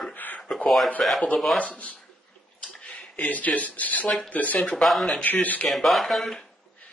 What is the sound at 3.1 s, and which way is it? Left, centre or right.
Speech, left.